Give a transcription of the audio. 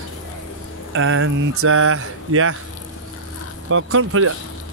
And yeah, well, I couldn't put it.